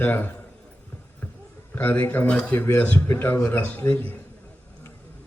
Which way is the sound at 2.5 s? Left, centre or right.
Left.